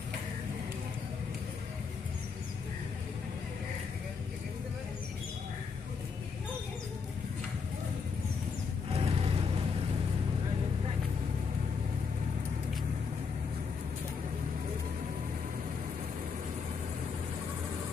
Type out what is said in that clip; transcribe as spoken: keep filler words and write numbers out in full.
(no speech)